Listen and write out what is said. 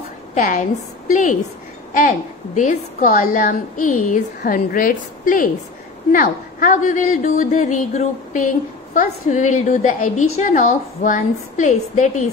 Tens place and this column is hundreds place. Now how we will do the regrouping? First we will do the addition of ones place, that is